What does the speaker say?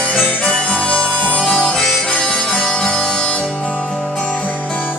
(no speech)